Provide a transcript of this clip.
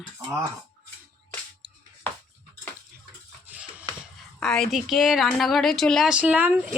আর এদিকে রান্নাঘরে চলে আসলাম।